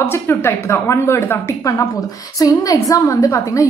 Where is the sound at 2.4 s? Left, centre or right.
Left.